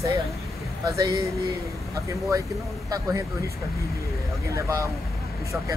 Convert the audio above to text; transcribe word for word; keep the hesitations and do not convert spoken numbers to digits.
Né? Mas aí ele afirmou aí que não está correndo o risco aqui de alguém levar um, um choque.